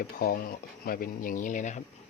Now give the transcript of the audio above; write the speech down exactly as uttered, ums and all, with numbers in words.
จะพองออกมาเป็นอย่างนี้เลยนะครับ